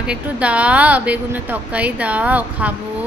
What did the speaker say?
একটু দাও, বেগুনের তরকারি দাও, খাবো।